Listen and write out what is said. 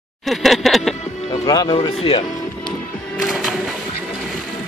Програми Росія.